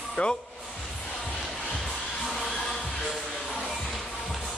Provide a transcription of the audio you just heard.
Go.